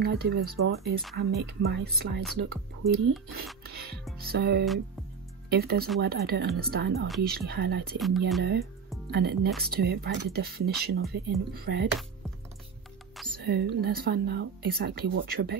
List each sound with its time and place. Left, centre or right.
0.0 s speech: right
8.0 s speech: centre
9.1 s speech: right
13.4 s speech: right